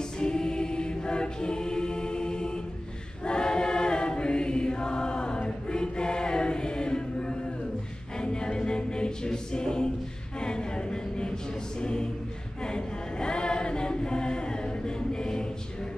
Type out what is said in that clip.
Receive her King. Let every heart prepare him room. And heaven and nature sing, and heaven and nature sing, and heaven and heaven and nature.